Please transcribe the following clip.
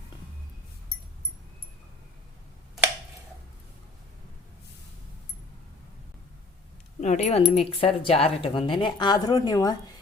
ನೋಡಿ, ಒಂದು mixer jar ಇಟ್ಕೊಂಡೇನೆ. ಆದರೂ ನೀವು